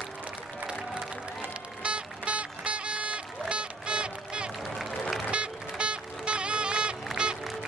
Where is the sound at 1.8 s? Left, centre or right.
Right.